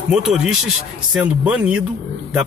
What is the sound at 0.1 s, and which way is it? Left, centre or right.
Speech, centre.